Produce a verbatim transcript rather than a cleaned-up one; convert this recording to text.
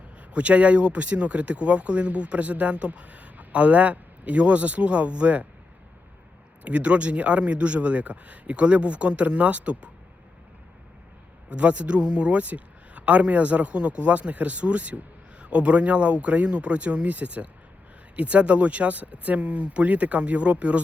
Хоча я його постійно критикував, коли він був президентом, але його заслуга в відродженні армії дуже велика. І коли був контрнаступ в двадцять другому році, армія за рахунок власних ресурсів обороняла Україну протягом місяця. І це дало час цим політикам в Європі.